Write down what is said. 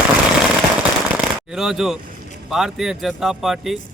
ఈరోజు భారతీయ జనతా పార్టీ.